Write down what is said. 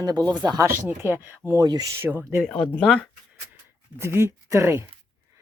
Не було в загашнику моющого. Диви, одна, дві, три.